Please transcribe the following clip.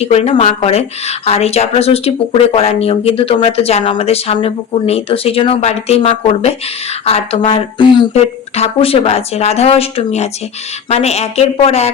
করি না, মা করে। আর এই চাপড়া ষষ্ঠী পুকুরে করার নিয়ম, কিন্তু তোমরা তো জানো আমাদের সামনে পুকুর নেই, তো সেই জন্য বাড়িতেই মা করবে। আর তোমার ঠাকুর সেবা আছে, রাধা অষ্টমী আছে, মানে একের পর এক।